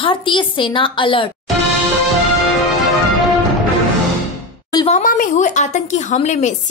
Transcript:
भारतीय सेना अलर्ट। पुलवामा में हुए आतंकी हमले में।